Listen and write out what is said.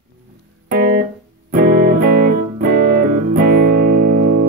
(no speech)